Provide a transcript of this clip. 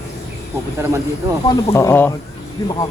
Pupunta naman dito. Paano pag Oo. hindi.